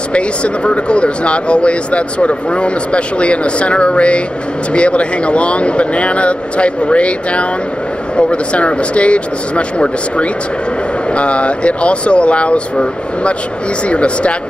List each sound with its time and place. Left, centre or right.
0.1 s speech: left